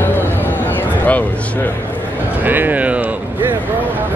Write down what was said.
Oh shit. Damn. Yeah, bro.